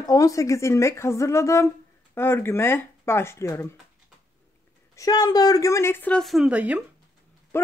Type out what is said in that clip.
18 ilmek hazırladım. Örgüme başlıyorum. Şu anda örgümün ilk sırasındayım.